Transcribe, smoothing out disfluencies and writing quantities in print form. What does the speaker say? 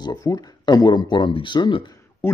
Ẓafur, amur ameqqran deg-sen.